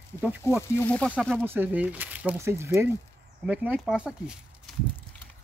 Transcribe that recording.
Então ficou aqui, eu vou passar para vocês verem como é que nós passa aqui.